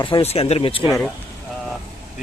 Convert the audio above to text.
పర్ఫార్మెన్స్కి అందరూ మెచ్చుకున్నారు.